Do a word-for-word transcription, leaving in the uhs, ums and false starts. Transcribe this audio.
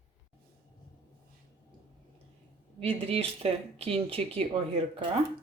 Відріжте кінчики огірка.